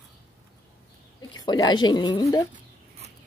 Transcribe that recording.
Que folhagem linda.